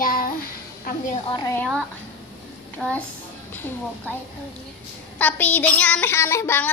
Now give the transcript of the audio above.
Ya, ambil Oreo, terus dibuka itunya. Tapi idenya aneh-aneh banget.